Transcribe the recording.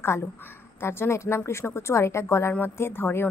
কালো, তার জন্য এটার নাম কৃষ্ণকচু। আর এটা গলার মধ্যে ধরেও।